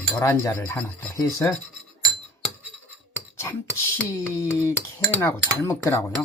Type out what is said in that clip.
노란자를 하나 또 해서 참치 캔하고 잘 먹더라고요.